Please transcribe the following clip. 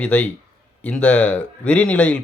இந்த விரிநிலையில்.